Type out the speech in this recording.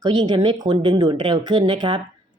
ก็ยิ่งทำให้คุณดึงดูดเร็วขึ้นนะครับ